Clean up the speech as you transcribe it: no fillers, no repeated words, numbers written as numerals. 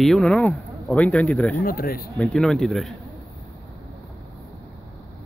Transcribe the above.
¿No? O 20-23. 1-3. 21-23.